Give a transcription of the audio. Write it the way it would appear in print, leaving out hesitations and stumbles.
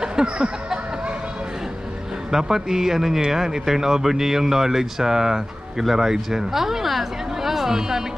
Dapat i-ano niyo yan, i-turn over niyo yung knowledge sa kila Rigel. Oo nga. Oo, sabi.